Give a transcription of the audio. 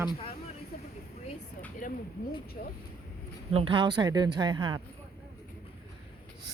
Cagamos de risa porque fue eso, éramos muchos. รองเท้าใส่เดินชายหาด